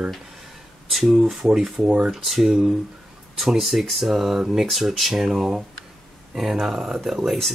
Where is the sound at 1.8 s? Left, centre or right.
Right.